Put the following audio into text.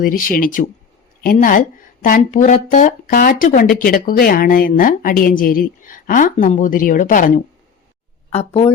ക്ഷണിച്ചു. എന്നാൽ താൻ പുറത്ത് കാറ്റുകൊണ്ട് കിടക്കുകയാണ് എന്ന് അടിയഞ്ചേരി ആ നമ്പൂതിരിയോട് പറഞ്ഞു. അപ്പോൾ